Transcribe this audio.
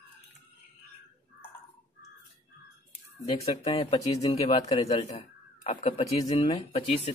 देख सकते हैं 25 दिन के बाद का रिजल्ट है। आपका 25 दिन में 25 से।